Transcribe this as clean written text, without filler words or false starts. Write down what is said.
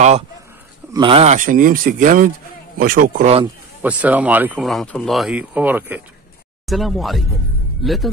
معاه عشان يمسك جامد. وشكرا، والسلام عليكم ورحمة الله وبركاته. السلام عليكم. لا.